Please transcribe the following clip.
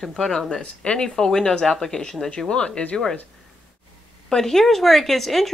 Can put on this. Any full Windows application that you want is yours. But here's where it gets interesting.